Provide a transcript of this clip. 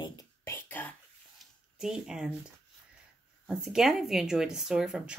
Make bacon. The end. Once again, if you enjoyed the story from